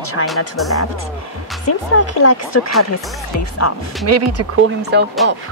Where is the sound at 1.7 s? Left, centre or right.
Left.